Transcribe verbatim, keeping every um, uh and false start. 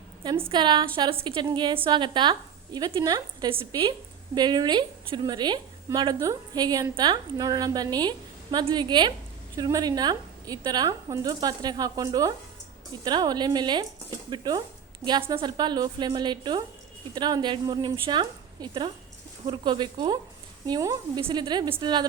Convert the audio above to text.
ನಮಸ್ಕಾರ, ಶಾರೂಸ್ ಕಿಚನ್ಗೆ ಸ್ವಾಗತ. ಇವತ್ತಿನ ರೆಸಿಪಿ ಬೆಳ್ಳುಳ್ಳಿ ಚುರುಮರಿ ಮಾಡೋದು ಹೇಗೆ ಅಂತ ನೋಡೋಣ ಬನ್ನಿ. ಮೊದಲಿಗೆ ಚುರುಮರಿನ ಈ ಥರ ಒಂದು ಪಾತ್ರೆಗೆ ಹಾಕ್ಕೊಂಡು ಈ ಥರ ಒಲೆ ಮೇಲೆ ಇಟ್ಬಿಟ್ಟು ಗ್ಯಾಸ್ನ ಸ್ವಲ್ಪ ಲೋ ಫ್ಲೇಮಲ್ಲೇ ಇಟ್ಟು ಈ ಥರ ಒಂದು ಎರಡು ಮೂರು ನಿಮಿಷ ಈ ಥರ ಹುರ್ಕೋಬೇಕು. ನೀವು ಬಿಸಿಲಿದ್ರೆ ಬಿಸಿಲಾದರೂ.